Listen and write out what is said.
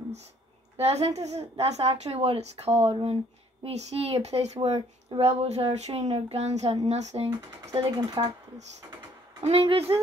But I think that's actually what it's called when we see a place where the rebels are shooting their guns at nothing so they can practice. I mean, this